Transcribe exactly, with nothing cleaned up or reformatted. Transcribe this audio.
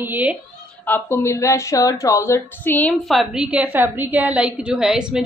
ये आपको मिल रहा है shirt trouser same fabric है, फैब्रिक है लाइक जो है इसमें।